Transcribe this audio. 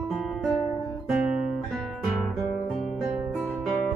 (no speech)